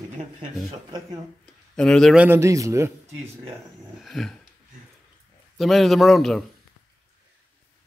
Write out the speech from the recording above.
Painted up, like, you know. And are they ran on diesel, yeah? Diesel, yeah. There are many of them around now?